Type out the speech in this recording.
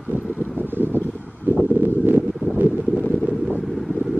(no speech)